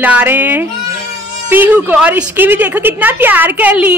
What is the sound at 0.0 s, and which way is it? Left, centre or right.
A woman's voice, centre.